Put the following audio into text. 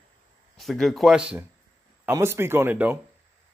It's a good question. I'm going to speak on it, though.